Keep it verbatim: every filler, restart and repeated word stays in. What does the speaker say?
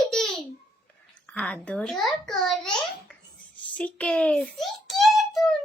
দিন আদর তোর করে শিখে। শিখে।